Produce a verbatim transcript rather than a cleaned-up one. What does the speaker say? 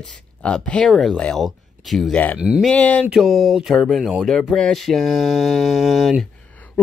A parallel to that mental turbinal depression.